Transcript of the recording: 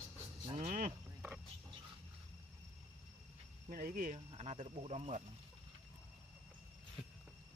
មានអីគេអាណាទៅរបួសដល់មាត់ហ្នឹង។